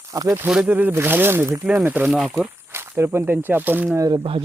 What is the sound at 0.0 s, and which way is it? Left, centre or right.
Speech, right.